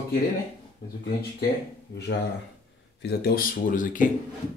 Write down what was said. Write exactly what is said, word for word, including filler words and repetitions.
Querer, né? Mas o cliente quer. Eu já fiz até os furos aqui.